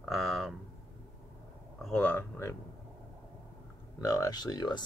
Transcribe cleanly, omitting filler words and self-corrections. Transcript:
Hold on. No, actually USA.